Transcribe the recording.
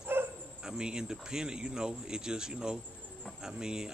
I mean, independent, you know, it just, you know, I mean,